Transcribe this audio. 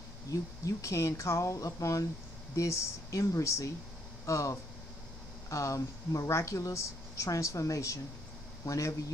You can call upon this embassy of miraculous transformation whenever.